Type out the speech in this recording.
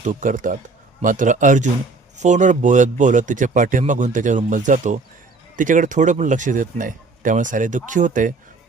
कौतुक करतात. मात्र अर्जुन फोनवर बोलत बोलत तिच्या पाठीमागून त्याच्या रूममध्ये जातो. तिच्याकडे थोडं पण लक्ष देत नाही. त्यामुळे सायली दुःखी होते.